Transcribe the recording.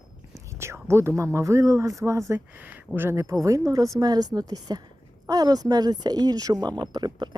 Нічого, воду мама вилила з вази, вже не повинно розмерзнутися, а розмерзнеться, іншу мама припре.